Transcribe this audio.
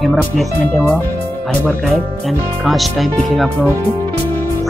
Camera placement है वह fibre का है, यानी कांच टाइप दिखेगा आप लोगों को।